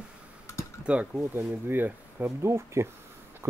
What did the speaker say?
Так, вот они, две обдувки.